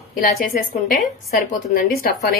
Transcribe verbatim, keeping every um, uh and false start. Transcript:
ఇలా చేసేసుకుంటే సరిపోతుందండి స్టఫ్ అనేది.